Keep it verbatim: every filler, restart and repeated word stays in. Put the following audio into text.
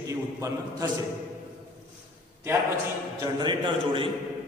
એ ઉત્પન્ન થશે. ત્યાર પછી જનરેટર જોડે.